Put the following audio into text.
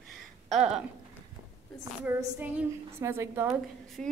This is where we're staying. Smells like dog food.